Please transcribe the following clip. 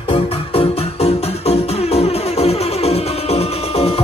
(no speech)